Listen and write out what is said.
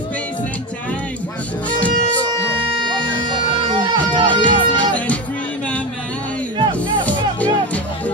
Space and time. And free my mind.